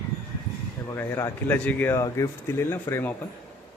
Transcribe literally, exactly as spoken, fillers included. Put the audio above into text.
हे बघा, हे राखीला जे गिफ्ट दिलेलं ना फ्रेम आपण.